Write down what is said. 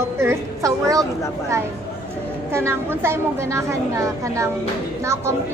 Earth, sa world kay kanang unsa imong ganahan nga kanang na-accomplish?